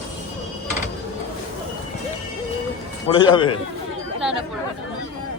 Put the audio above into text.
পড়ে যাবে। না না, পড়বে না।